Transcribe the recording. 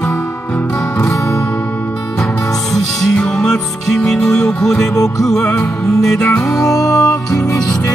寿司を待つ君の横で僕は値段を気にして。